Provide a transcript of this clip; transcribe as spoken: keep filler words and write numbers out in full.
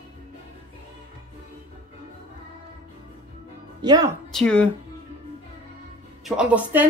Yeah, to, to understand.